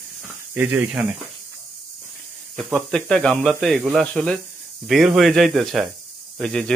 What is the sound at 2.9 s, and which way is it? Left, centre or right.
A man's voice, centre.